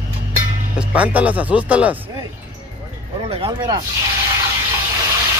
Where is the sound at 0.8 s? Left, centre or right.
Centre.